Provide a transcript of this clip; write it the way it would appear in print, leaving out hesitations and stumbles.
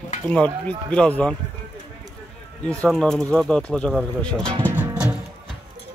Bunlar birazdan insanlarımıza dağıtılacak arkadaşlar.